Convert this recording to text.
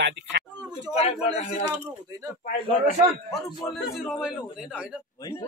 अरू बोलेर चाहिँ रमाइलो हुँदैन, अरू बोलेर चाहिँ रमाइलो हुँदैन, होइन?